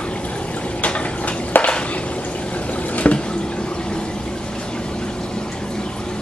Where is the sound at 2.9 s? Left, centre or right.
Left.